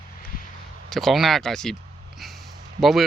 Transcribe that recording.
เจ้าของนาก็สิ บ่เว